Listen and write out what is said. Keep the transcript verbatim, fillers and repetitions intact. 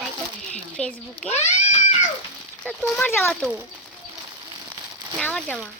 ফেসবুকে। তো তোমার জামা তো না, আমার জামা।